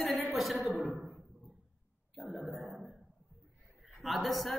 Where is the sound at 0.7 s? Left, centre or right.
Right.